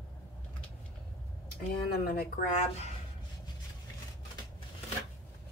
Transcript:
And I'm gonna grab